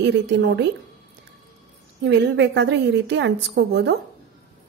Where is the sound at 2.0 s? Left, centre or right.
Right.